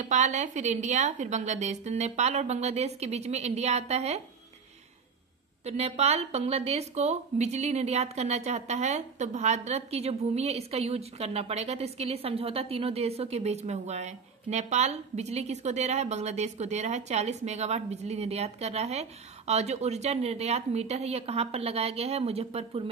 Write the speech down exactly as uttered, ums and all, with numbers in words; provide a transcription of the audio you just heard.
नेपाल है, फिर इंडिया, फिर बांग्लादेश। तो नेपाल और बांग्लादेश के बीच में इंडिया आता है। तो नेपाल बांग्लादेश को बिजली निर्यात करना चाहता है, तो भारत की जो भूमि है इसका यूज करना पड़ेगा। तो इसके लिए समझौता तीनों देशों के बीच में हुआ है। नेपाल बिजली किसको दे रहा है? बांग्लादेश को दे रहा है। चालीस मेगावाट बिजली निर्यात कर रहा है। और जो ऊर्जा निर्यात मीटर है यह कहाँ पर लगाया गया है? मुजफ्फरपुर में।